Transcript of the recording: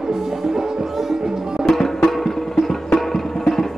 (no speech)